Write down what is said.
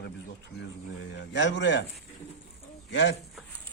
Biz oturuyoruz buraya ya. Gel buraya. Gel.